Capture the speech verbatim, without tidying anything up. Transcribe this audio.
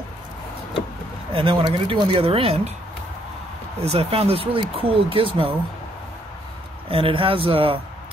And then what I'm gonna do on the other end is I found this really cool gizmo, and it has a